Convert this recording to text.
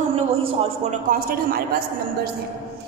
हम लोग वही सॉल्व कर रहे हैं। कांस्टेंट हमारे पास नंबर्स हैं।